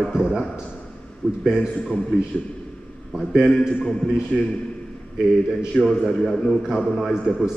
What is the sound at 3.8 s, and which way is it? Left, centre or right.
Speech, centre.